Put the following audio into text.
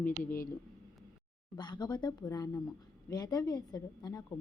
9000. భాగవత పురాణము. వేదవ్యాసుడు తన.